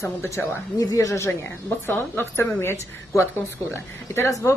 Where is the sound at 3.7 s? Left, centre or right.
Left.